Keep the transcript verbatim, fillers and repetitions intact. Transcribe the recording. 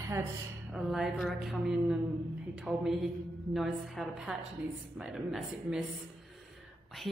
Had a labourer come in and he told me he knows how to patch, and he's made a massive mess. He